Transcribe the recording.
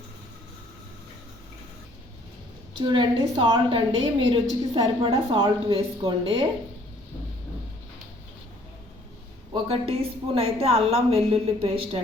చూడండి, సాల్ట్ అండి, మీ రుచికి సరిపడా సాల్ట్ వేసుకోండి. 1 టీ స్పూన్ అయితే అల్లం వెల్లుల్లి పేస్ట్.